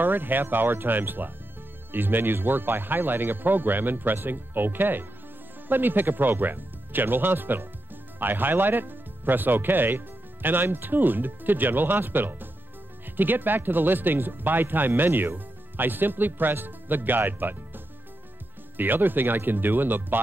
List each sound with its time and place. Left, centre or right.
0.0 s speech: right